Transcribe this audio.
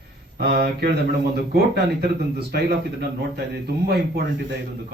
ಕೇಳಿದೆ, ಮೇಡಮ್, ಒಂದು ಕೋಟ್ ನಾನು ಈ ಥರದ್ದೊಂದು ಸ್ಟೈಲ್ ಆಫ್ ಇದನ್ನ ನೋಡ್ತಾ ಇದ್ದೀನಿ, ತುಂಬಾ ಇಂಪಾರ್ಟೆಂಟ್ ಇದೆ ಇದೊಂದು.